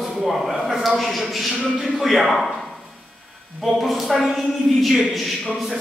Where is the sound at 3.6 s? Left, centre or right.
Centre.